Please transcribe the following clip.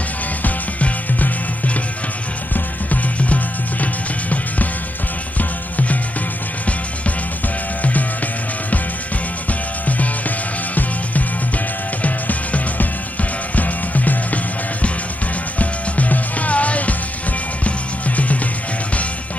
All right.